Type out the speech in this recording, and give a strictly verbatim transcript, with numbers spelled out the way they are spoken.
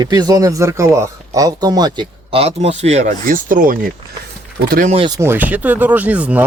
Зони в зеркалах, автоматик, атмосфера, дістронік, утримує смуги, щитує дорожні знаки.